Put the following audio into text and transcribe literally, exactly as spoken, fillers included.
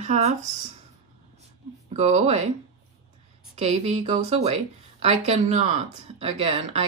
Halves go away. K B goes away. I cannot, again, I